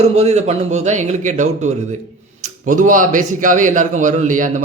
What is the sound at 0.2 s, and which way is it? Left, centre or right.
A man's voice, right.